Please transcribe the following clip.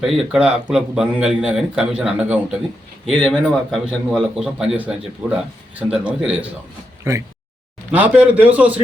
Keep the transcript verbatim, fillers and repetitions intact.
ఎక్కడ హక్కులకు భంగం కలిగినా కానీ కమిషన్ అండగా ఉంటుంది. ఏదేమైనా మా కమిషన్ వాళ్ళ కోసం పనిచేస్తుందని చెప్పి కూడా ఈ సందర్భంగా తెలియజేస్తా ఉన్నాం. రైట్. నా పేరు దేవసో శ్రీ.